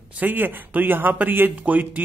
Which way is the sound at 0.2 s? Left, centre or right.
Right.